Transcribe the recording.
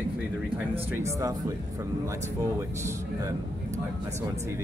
Particularly the Reclaim the Street stuff from '94, which I saw on TV.